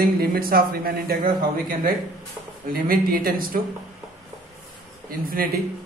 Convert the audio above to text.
Limits of Riemann integral, how we can write? Limit t tends to infinity.